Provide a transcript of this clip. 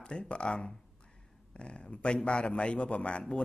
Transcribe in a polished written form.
ទេព្រះអង្គបំពេញបារមីមកប្រហែល